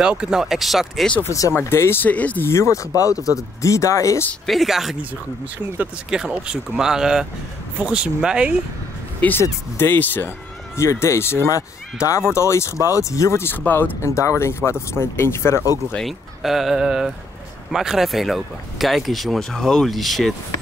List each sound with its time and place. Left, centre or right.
0.2 s speech: centre
1.5 s speech: left
2.4 s speech: left
4.5 s speech: centre
6.0 s speech: centre
9.4 s speech: left
10.8 s speech: left
11.5 s speech: left
14.0 s speech: left
16.0 s speech: centre